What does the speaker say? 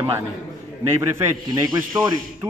Mani, nei prefetti, nei questori,